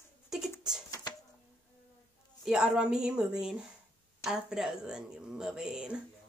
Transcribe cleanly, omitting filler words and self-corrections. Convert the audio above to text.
Ticket. Ja arvaa mihin moviin. A Frozen moviin.